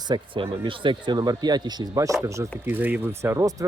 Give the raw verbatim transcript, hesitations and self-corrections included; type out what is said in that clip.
Секціями, між секцією номер п'ять і шість. Бачите, вже такий з'явився розтвір.